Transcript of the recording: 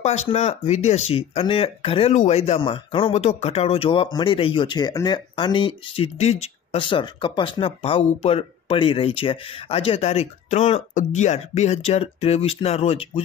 કપાસના વિદેશી અને ઘરેલું વાયદામાં ઘણો બધો ઘટાડો જોવા મળી રહ્યો છે અને આની સીધી જ અસર કપાસના ભાવ ઉપર પડી રહી છે. આજે તારીખ 3/11/2023ના રોજ.